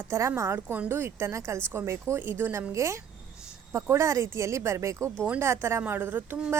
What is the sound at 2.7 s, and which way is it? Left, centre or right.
Speech, right.